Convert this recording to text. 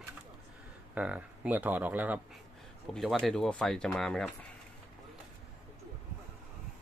เมื่อถอดออกแล้วครับ ผมจะวัดให้ดูว่าไฟจะมาไหมครับ